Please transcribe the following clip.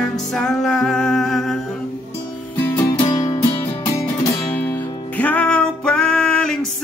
Salah. Kau paling.